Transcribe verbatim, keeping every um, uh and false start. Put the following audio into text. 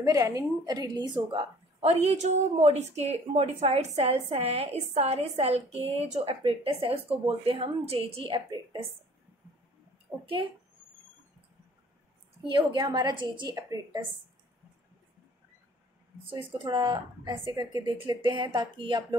में rennin release होगा। और ये जो मॉडिफिके मॉडिफाइड सेल्स हैं, इस सारे सेल के जो एपरेटस है उसको बोलते हैं हम जेजी एपरेटस। ओके, ये हो गया हमारा जेजी एपरेटस। सो इसको थोड़ा ऐसे करके देख लेते हैं ताकि आप लोग।